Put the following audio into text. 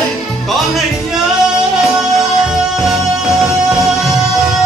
Con hãy nhớ.